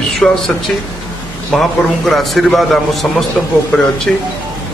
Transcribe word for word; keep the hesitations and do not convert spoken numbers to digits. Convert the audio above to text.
ବିଶ୍ୱାସ ଅଛି, ମହାପ୍ରଭୁଙ୍କର ଆଶୀର୍ବାଦ ଆମ ସମସ୍ତଙ୍କ ଉପରେ ଅଛି।